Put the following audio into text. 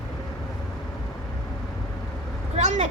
그런데.